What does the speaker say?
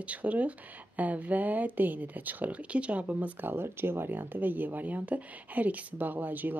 Çıxırıq və D-ni də çıxırıq. İki cavabımız qalır. C variantı və Y variantı. Hər ikisi bağlayıcı ilə.